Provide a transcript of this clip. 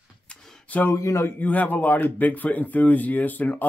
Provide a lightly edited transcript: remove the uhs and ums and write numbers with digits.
So, you know, you have a lot of Bigfoot enthusiasts and